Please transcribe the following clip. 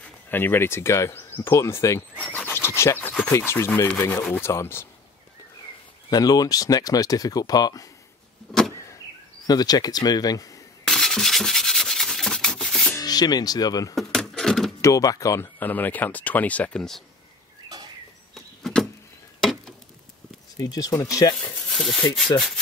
and you're ready to go. Important thing is to check the pizza is moving at all times. Then launch, next most difficult part. Another check it's moving. Shimmy into the oven, door back on, and I'm going to count to 20 seconds. So you just want to check that the pizza